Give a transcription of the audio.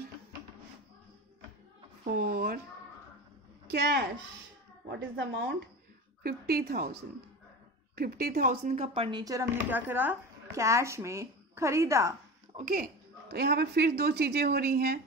For cash. What is the amount? 50,000. 50,000 का furniture हमने क्या करा, कैश में खरीदा। ओके, तो यहाँ पे फिर दो चीज़ें हो रही हैं।